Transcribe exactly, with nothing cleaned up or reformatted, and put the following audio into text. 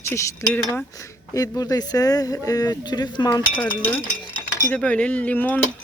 Çeşitleri var. Evet, burada ise e, trüf mantarlı. Bir de böyle limon.